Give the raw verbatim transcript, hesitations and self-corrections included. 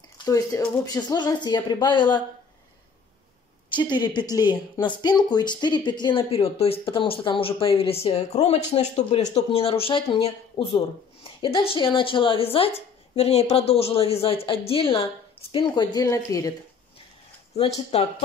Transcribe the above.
То есть в общей сложности я прибавила четыре петли на спинку и четыре петли наперед. То есть потому что там уже появились кромочные, что были, чтобы не нарушать мне узор. И дальше я начала вязать, вернее продолжила вязать отдельно спинку, отдельно перед. Значит так.